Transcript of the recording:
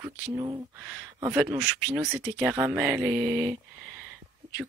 Coquinou. En fait, mon choupinou, c'était caramel et du